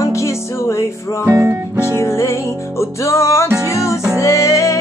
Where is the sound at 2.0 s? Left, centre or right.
Left.